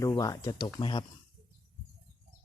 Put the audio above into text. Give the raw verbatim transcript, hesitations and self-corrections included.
รู้ว่าจะตกไหมครับ